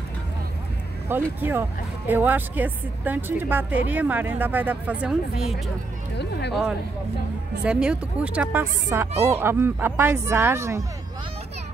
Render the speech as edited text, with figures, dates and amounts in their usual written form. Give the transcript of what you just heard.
Olha aqui, ó. Eu acho que esse tantinho de bateria, Mara, ainda vai dar pra fazer um vídeo. Olha, Zé Milton curte a paisagem.